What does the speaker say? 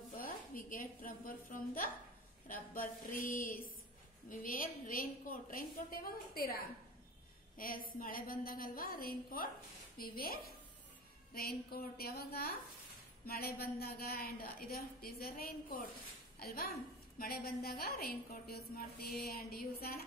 Rubber, we get rubber from the rubber trees. We wear raincoat. Raincoat ಯಾವಾಗ ಹಾಕ್ತೀರಾ? S, ಮಳೆ ಬಂದಾಗಲ್ವಾ rain coat. We wear rain coat ಯಾವಾಗ? ಮಳೆ ಬಂದಾಗ. And ಇದು is a rain coat ಅಲ್ವಾ? ಮಳೆ ಬಂದಾಗ rain coat use ಮಾಡ್ತೀವಿ. And use an.